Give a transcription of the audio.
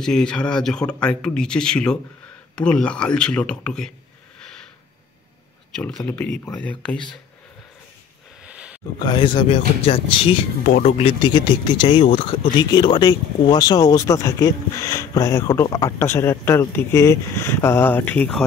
এছাড়া যখন আরেকটু নিচে ছিল পুরো লাল ছিল টকটকে। চলো তাহলে বেরিয়ে পড়া যাক গাইস। তো গাইস আমি এখন যাচ্ছি বনগলির দিকে, দেখতে চাই ওদিকের মানে কুয়াশা অবস্থা থাকে, প্রায় এখনও 8টা 8:30টার দিকে ঠিক হয়।